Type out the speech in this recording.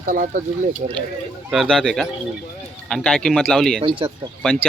त्याला आता जुळले. करदात आहे का? आणि काय किंमत लावली यांची? 75.